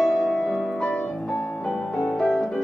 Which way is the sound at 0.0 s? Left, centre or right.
Centre.